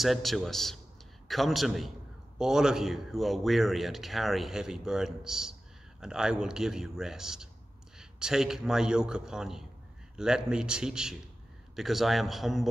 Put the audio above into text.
Said to us, "Come to me, all of you who are weary and carry heavy burdens, and I will give you rest. Take my yoke upon you. Let me teach you, because I am humble.